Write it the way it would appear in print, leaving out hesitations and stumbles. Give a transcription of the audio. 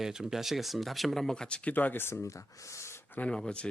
준비하시겠습니다. 합심을 한번 같이 기도하겠습니다. 하나님 아버지.